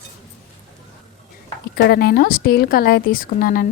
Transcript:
ఇక్కడ నేను స్టీల్ కళాయి తీసుకున్నానండి.